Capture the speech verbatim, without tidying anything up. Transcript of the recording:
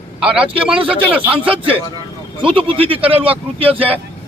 આ રાજકીય માણસ જ છે ને, સાંસદ છે, શુદ્ધ બુદ્ધિથી કરેલું આ કૃત્ય છે.